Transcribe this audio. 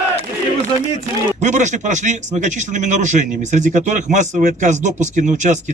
Если вы заметили, выборы прошли с многочисленными нарушениями, среди которых массовый отказ допуска на участки.